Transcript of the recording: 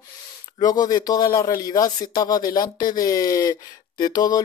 Luego de toda la realidad se estaba delante de todo el